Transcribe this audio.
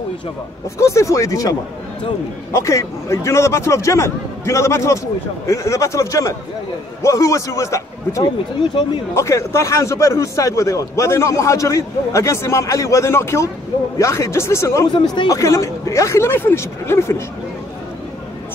Each other. Of course they fought each other. Tell me. Okay, do you know the Battle of Jamal? Do you know the Battle of in the Battle of Jamal? Yeah. Who was that between? Tell me. You tell me, man. Okay, Talha and Zubair, whose side were they on? Were they not Muhajirin against Imam Ali? Were they not killed? Ya akhi, just listen. It was a mistake. Okay, let me finish. Let me finish.